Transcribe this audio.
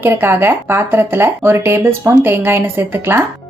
தாளிக்கிறதுக்காக பாத்திரத்துல ஒரு table spoon தேங்காய் எண்ணெய் சேர்த்துக்கலாம்.